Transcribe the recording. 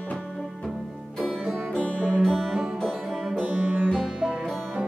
(no speech)